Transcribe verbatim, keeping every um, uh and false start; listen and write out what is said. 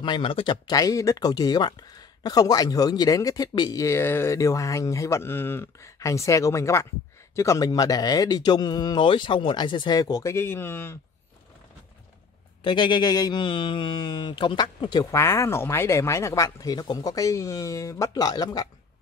May mà nó có chập cháy đứt cầu chì các bạn, nó không có ảnh hưởng gì đến cái thiết bị điều hành hay vận hành xe của mình các bạn. Chứ còn mình mà để đi chung nối sau nguồn a xê xê của cái cái cái cái cái, cái, cái công tắc chìa khóa nổ máy đề máy này các bạn, thì nó cũng có cái bất lợi lắm các bạn.